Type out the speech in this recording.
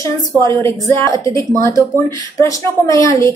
For your exam. अत्यधिक महत्वपूर्ण प्रश्नों को मैं यहाँ लेकर।